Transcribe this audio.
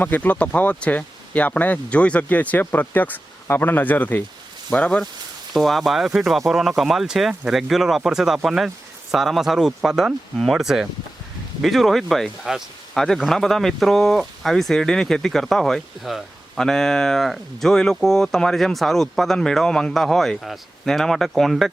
કેટલો તફાવત છે એ આપણે જોઈ શકીએ છીએ પ્રત્યક્ષ આપણે નજરથી, બરાબર? તો આ બાયોફિટ વાપરવાનો કમાલ છે. રેગ્યુલર વાપરશે તો આપણને સારામાં સારું ઉત્પાદન મળશે. બીજું રોહિતભાઈ, હા સર. આજે ઘણા બધા મિત્રો આવી શેરડીની ખેતી કરતા હોય અને જો એ લોકો તમારી જેમ સારું ઉત્પાદન મેળવવા માંગતા હોય હા સર. ને એના માટે કોન્ટેક્ટ.